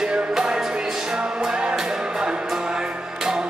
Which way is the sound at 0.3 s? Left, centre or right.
Centre.